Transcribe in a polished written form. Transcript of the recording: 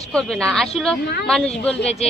করবে না, আসলে মানুষ বলবে যে।